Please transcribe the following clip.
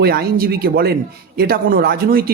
ওই আইনজীবীকে বলেন, এটা কোনো রাজনৈতিক।